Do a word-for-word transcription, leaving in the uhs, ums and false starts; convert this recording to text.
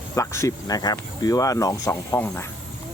หลักสิบนะครับ หรือว่าหนองสองห้องนะ